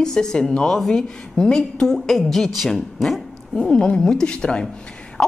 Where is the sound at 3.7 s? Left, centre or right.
Centre.